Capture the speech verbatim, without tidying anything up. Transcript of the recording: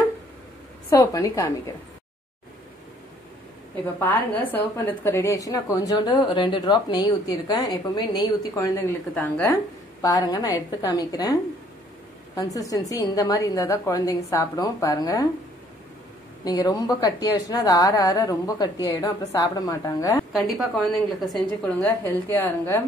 Serve பண்ணி காமிக்கிறேன். இப்போ பாருங்க, சர்வ் பண்ணுறதுக்கு ரெடி ஆயிடுச்சு. நான் கொஞ்சோண்டு ரெண்டு ட்ராப் நெய் ஊற்றிருக்கேன். எப்பவுமே நெய் ஊற்றி குழந்தைங்களுக்கு தாங்க. பாருங்க, நான் எடுத்து காமிக்கிறேன். கன்சிஸ்டன்சி இந்த மாதிரி இருந்தால் தான் குழந்தைங்க சாப்பிடும். பாருங்க, நீங்கள் ரொம்ப கட்டியாக வச்சுன்னா அது ஆற ஆற ரொம்ப கட்டியாயிடும், அப்புறம் சாப்பிட மாட்டாங்க. கண்டிப்பாக குழந்தைங்களுக்கு செஞ்சு கொடுங்க, ஹெல்த்தியாக இருங்க.